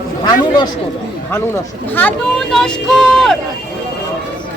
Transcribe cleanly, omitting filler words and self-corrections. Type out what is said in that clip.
Bhanu Naskar, Bhanu Naskar. Bhanu Naskar.